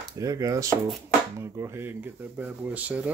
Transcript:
Yeah, guys, so I'm gonna go ahead and get that bad boy set up.